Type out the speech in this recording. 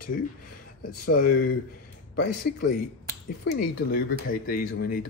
2. So basically, if we need to lubricate these and we need to